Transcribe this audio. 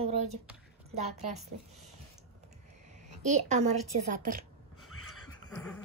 Вроде. Да, красный. И амортизатор.